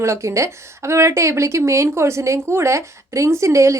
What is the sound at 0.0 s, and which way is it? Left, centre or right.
Speech, right.